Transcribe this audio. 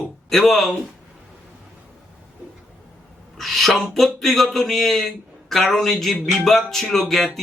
এবং সম্পত্তিগত নিয়ে কারণে যে বিবাদ ছিল জ্ঞাতি।